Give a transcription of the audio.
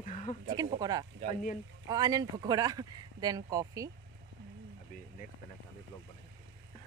Chicken pakora. Onion. Oh, onion pakora. Then coffee. अभी next time अभी vlog बनाएंगे।